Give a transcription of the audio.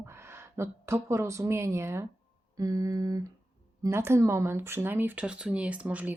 No to porozumienie na ten moment, przynajmniej w czerwcu, nie jest możliwe.